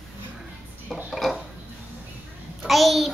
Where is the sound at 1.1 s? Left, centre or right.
Centre.